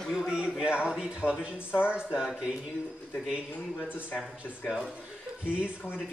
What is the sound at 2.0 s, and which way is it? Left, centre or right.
Speech, centre.